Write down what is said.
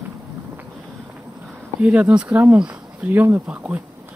И рядом с храмом приемный покой.